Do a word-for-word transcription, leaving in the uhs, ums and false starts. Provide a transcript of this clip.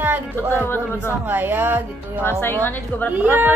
gitu. Oh, gue Betul, betul, betul. bisa nggak ya gitu ya Allah. Wah, saingannya juga berat-berat. Iya.